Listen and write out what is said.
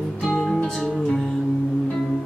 Tiếng ru em.